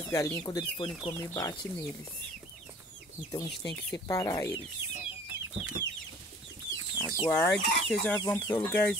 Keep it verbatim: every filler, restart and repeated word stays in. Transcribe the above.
As galinhas, quando eles forem comer, bate neles. Então, a gente tem que separar eles. Aguarde que vocês já vão pro seu lugarzinho.